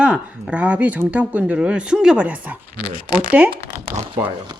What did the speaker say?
라합이 정탐꾼들을 숨겨버렸어. 네. 어때? 나빠요.